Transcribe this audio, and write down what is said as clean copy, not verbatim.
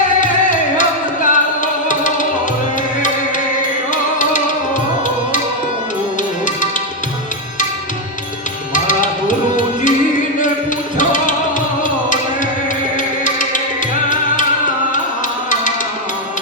સમજાવો રે. મારા ગુરુજીને પૂછો રે.